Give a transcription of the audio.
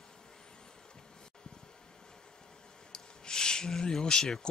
诗有写过。